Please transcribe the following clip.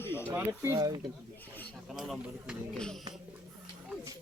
মানে।